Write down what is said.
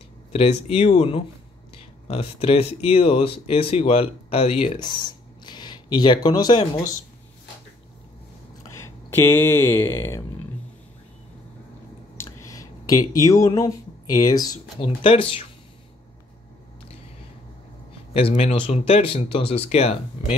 3I1 más 3I2 es igual a 10. Y ya conocemos que I1 es un tercio. Es menos un tercio, entonces queda